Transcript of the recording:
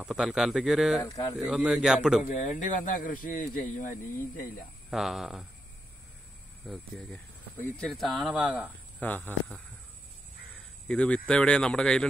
അപ്പൊ തൽക്കാലത്തേക്ക് ഒരു ഒന്ന് ഗ്യാപ്പ് ഇടും. വേണ്ടി വന്നാ കൃഷി ചെയ്യും, അല്ലെങ്കിൽ ചെയ്യില്ല. ആ, ഓക്കെ ഓക്കെ. അപ്പൊ ഇച്ചിരി താണ ഭാഗ. ആ ആ. ഇത് വിത്ത് എവിടെയാ നമ്മുടെ കയ്യിൽ?